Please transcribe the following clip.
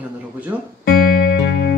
현으로, 그죠?